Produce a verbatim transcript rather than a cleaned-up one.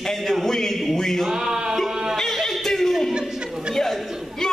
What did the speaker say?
And the wind will. Donc, un tel homme. Yeah.